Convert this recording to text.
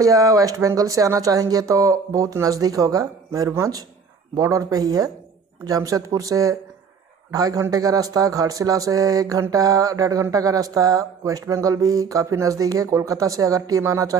या वेस्ट बंगाल से आना चाहेंगे तो बहुत नज़दीक होगा, मयूरभंज बॉर्डर पे ही है। जमशेदपुर से 2.5 घंटे का रास्ता, घाटशिला से 1 घंटा 1.5 घंटा का रास्ता। वेस्ट बंगाल भी काफ़ी नज़दीक है। कोलकाता से अगर टीम आना चाहे।